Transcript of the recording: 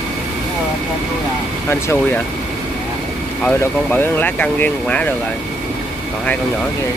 Hên xui à. Ừ, được con bự lá cân riêng một mã được rồi. Còn hai con nhỏ kia.